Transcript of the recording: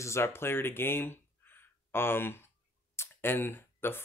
This is our player of the game. And the